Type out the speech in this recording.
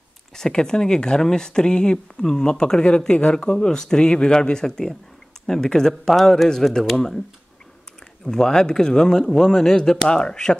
इसे कहते हैं ना कि घर में स्त्री ही पकड़ के रखती है घर को और स्त्री ही बिगाड़ भी सकती है, because the power is with the woman. Why? Because woman is the power.